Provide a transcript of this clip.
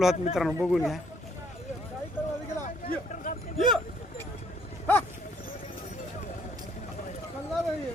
आहात मित्रांनो, बघून घ्या.